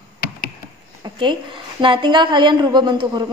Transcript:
Oke, nah tinggal kalian rubah bentuk huruf.